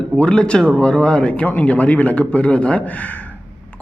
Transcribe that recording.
1 லட்சம் ரூபா வரைக்கும் நீங்கள் வரி விலக்கு பெறுறத.